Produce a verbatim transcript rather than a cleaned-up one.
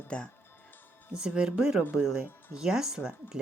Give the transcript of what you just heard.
З верби робили ясла для.